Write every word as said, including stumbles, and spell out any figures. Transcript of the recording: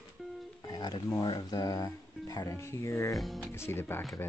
I added more of the pattern here. You can see the back of it.